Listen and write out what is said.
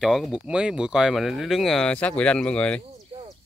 Chỗ cái mấy bụi coi mà nó đứng sát bụi ranh mọi người này.